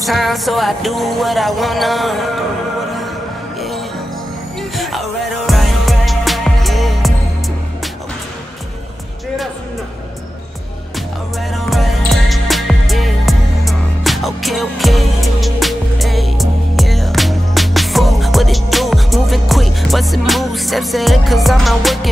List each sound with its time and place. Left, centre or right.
0.0 s music: centre
3.5 s music: centre
11.5 s music: centre